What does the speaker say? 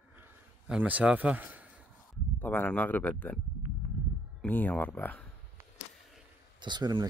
المسافة طبعا المغرب أذن 104. تصوير من.